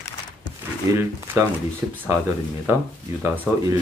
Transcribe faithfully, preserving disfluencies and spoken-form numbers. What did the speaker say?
일 장 우리 십사 절입니다. 유다서 일.